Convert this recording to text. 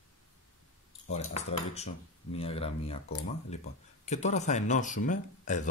Ωραία, ας τραβήξω μία γραμμή ακόμα. Λοιπόν, και τώρα θα ενώσουμε εδώ.